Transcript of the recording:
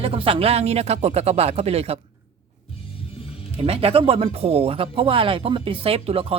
แล้วคำสั่งล่างนี้นะครับ กดกากบาทเข้าไปเลยครับ เห็นไหมดราก้อนบอลมันโผล่ครับ เพราะว่าอะไร เพราะมันเป็น save ตัวละคร